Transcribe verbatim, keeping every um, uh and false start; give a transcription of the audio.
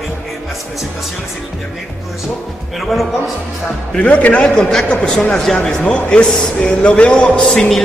En las presentaciones en internet, todo eso. Pero bueno, vamos a empezar. Primero que nada, el contacto pues son las llaves, ¿no? Es, eh, lo veo similar.